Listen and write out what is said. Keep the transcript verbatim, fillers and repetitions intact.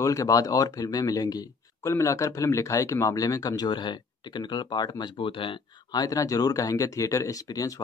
Role के बाद और फिल्में मिलेंगी। कुल मिलाकर फिल्म लिखाई के मामले में कमज़ोर है, टेक्निकल पार्ट मजबूत है। हाँ, इतना जरूर कहेंगे थिएटर एक्सपीरियंस।